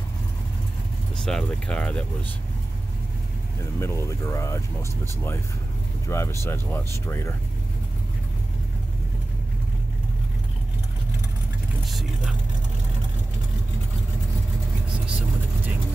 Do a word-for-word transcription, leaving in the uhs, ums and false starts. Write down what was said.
The side of the car that was in the middle of the garage most of its life. The driver's side's a lot straighter. You can see the you can see some of the dings.